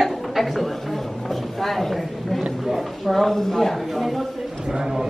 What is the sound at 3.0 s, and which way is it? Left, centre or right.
Speech, centre.